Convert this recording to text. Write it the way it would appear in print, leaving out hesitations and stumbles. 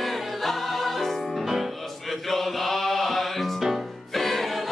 Fill us with your light.